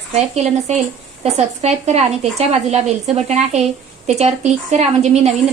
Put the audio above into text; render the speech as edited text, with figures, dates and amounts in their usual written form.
Subscribe केलं नसेल तर सबस्क्राईब करा आणि त्याच्या बाजूला बेलचं बटन आहे त्याच्यावर क्लिक करा, म्हणजे मी नवीन.